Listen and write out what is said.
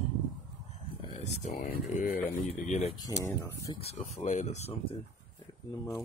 It's doing good. I need to get a can of Fix-A-Flat or something.